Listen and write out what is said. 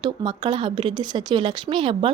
ಮಕ್ಕಳ ಅಭಿವೃದ್ಧಿ ಸಚಿವೆ ಲಕ್ಷ್ಮಿ ಹೆಬ್ಬಾಳ್ಕರ್.